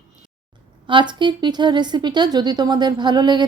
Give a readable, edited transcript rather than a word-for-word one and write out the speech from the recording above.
আজকের পিঠার রেসিপিটা যদি তোমাদের ভালো লেগে